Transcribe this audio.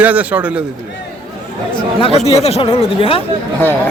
2000 short হলেও দিয়ে দিবে। লাখে 2000 শর্ট হলো দিবে, হ্যাঁ। হ্যাঁ।